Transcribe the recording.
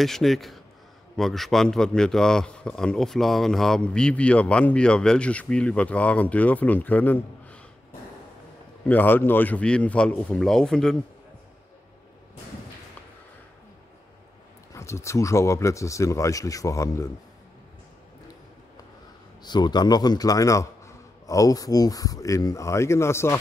Technik. Mal gespannt, was wir da an Auflagen haben, wie wir, wann wir welches Spiel übertragen dürfen und können. Wir halten euch auf jeden Fall auf dem Laufenden. Also Zuschauerplätze sind reichlich vorhanden. So, dann noch ein kleiner Aufruf in eigener Sache.